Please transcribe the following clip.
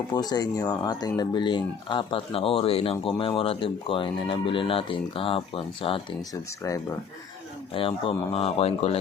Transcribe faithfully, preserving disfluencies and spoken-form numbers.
Po sa inyo ang ating nabiling apat na uri ng commemorative coin na nabili natin kahapon sa ating subscriber. Ayan po, mga coin collector.